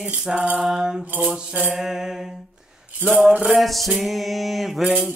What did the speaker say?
San José lo reciben.